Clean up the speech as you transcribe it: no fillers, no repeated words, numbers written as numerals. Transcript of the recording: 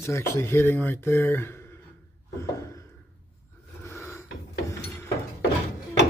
It's actually hitting right there.